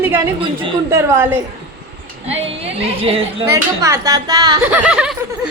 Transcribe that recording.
కానీ గుంజుకుంటారు వాళ్ళే. मेरे को पता था.